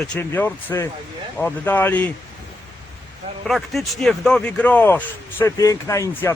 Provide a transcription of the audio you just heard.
Przedsiębiorcy oddali praktycznie wdowi grosz. Przepiękna inicjatywa.